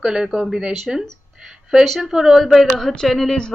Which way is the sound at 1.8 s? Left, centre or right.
Centre.